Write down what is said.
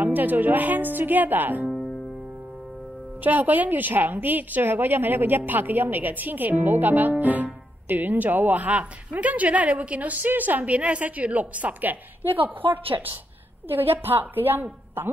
咁就做咗 hands together。最後個音要長啲，最後個音係一個一拍嘅音嚟嘅，千祈唔好咁樣短咗喎嚇。咁跟住咧，你會見到書上邊咧寫住60嘅一個 crotchet，一個一拍嘅音。等。